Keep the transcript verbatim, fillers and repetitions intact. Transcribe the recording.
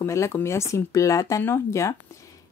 Comer la comida sin plátano, ¿ya?